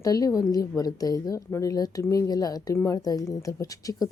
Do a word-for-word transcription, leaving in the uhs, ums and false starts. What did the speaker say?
ಅಲ್ಲಿ ಒಂದು ಲೀಫ್ ಬರುತ್ತೆ ಇದು. ನೋಡಿ, ಇಲ್ಲ ಟ್ರಿಮ್ಮಿಂಗ್ ಎಲ್ಲ ಟ್ರಿಮ್ ಮಾಡ್ತಾ ಇದ್ದೀನಿ. ಸ್ವಲ್ಪ ಚಿಕ್ಕ ಚಿಕ್ಕ.